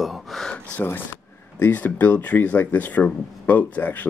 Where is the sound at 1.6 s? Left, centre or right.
Left.